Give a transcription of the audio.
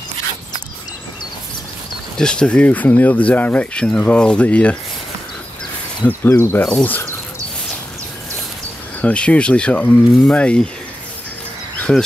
Just a view from the other direction of all the bluebells. So it's usually sort of May, first